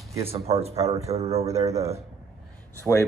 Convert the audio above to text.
Get some parts powder coated over there. The sway